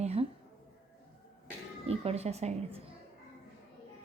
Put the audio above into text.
हा इकडच्या साईडचा.